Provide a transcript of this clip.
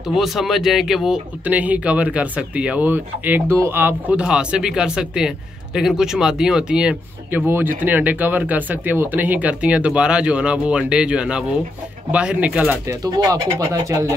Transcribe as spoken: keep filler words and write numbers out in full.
तो वो समझ जाएं कि वो उतने ही कवर कर सकती है। वो एक दो आप खुद हाथ से भी कर सकते हैं, लेकिन कुछ मादियाँ होती हैं कि वो जितने अंडे कवर कर सकती हैं वो उतने ही करती हैं, दोबारा जो है ना वो अंडे जो है ना वो बाहर निकल आते हैं, तो वो आपको पता चल जाए।